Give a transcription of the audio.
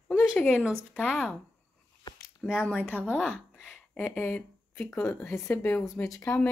Quando eu cheguei no hospital, minha mãe tava lá. Recebeu os medicamentos.